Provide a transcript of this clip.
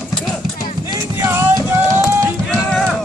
Linie halten!